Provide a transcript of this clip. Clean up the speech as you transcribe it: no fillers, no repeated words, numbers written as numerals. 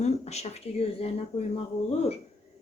Aşağıki gözlərinə qoymaq olur.